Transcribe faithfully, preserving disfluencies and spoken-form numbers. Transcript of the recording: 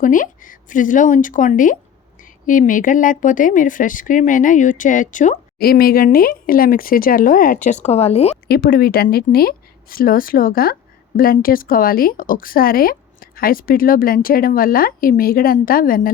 కొని ఫ్రిడ్జ్లో ఉంచుకోండి. ఈ మీగడ లేకపోతే మీరు ఫ్రెష్ క్రీమ్ అయినా యూజ్ చేయొచ్చు. ఈ మీగడని ఇలా మిక్సీ జార్లో యాడ్ చేసుకోవాలి. ఇప్పుడు వీటన్నిటిని స్లో స్లోగా బ్లెండ్ చేసుకోవాలి. ఒకసారి హై స్పీడ్లో బ్లెండ్ చేయడం వల్ల ఈ మీగడంతా వెన్న.